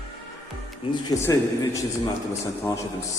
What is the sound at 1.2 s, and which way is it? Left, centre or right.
Speech, centre.